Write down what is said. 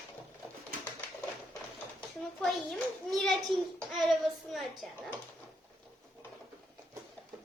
Şunu koyayım. Miraç'ın arabasını açalım.